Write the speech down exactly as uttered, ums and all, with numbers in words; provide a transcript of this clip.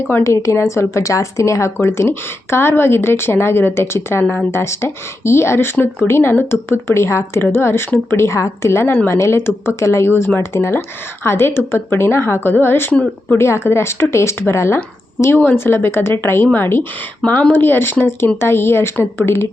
Quantity ನಾನು ಸ್ವಲ್ಪ ಜಾಸ್ತಿನೇ ಹಾಕ್ಕೊಳ್ತೀನಿ. ಖಾರವಾಗಿದ್ದರೆ ಚೆನ್ನಾಗಿರುತ್ತೆ ಚಿತ್ರಾನ್ನ ಅಂತ ಅಷ್ಟೇ. ಈ ಅರಿಶಿನದ ಪುಡಿ ನಾನು ತುಪ್ಪದ ಪುಡಿ ಹಾಕ್ತಿರೋದು, ಅರಿಶಿನದ ಪುಡಿ ಹಾಕ್ತಿಲ್ಲ. ನಾನು ಮನೇಲೇ ತುಪ್ಪಕ್ಕೆಲ್ಲ ಯೂಸ್ ಮಾಡ್ತೀನಲ್ಲ, ಅದೇ ತುಪ್ಪದ ಪುಡಿನ ಹಾಕೋದು. ಅರಿಶಿನದ ಪುಡಿ ಹಾಕಿದ್ರೆ ಅಷ್ಟು ಟೇಸ್ಟ್ ಬರಲ್ಲ. ನೀವು ಒಂದು ಸಲ ಬೇಕಾದರೆ ಟ್ರೈ ಮಾಡಿ. ಮಾಮೂಲಿ ಅರಿಶಿನಕ್ಕಿಂತ ಈ ಅರಿಶಿನದ ಪುಡೀಲಿ.